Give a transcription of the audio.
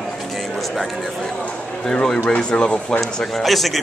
The game was back in their favor. They really raised their level of play in the second half. I just think they